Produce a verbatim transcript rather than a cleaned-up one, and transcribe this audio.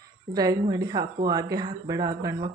Grind ಮಾಡಿ ಹಾಕು, ಹಾಗೆ ಹಾಕಬೇಡ, ಗಂಡು.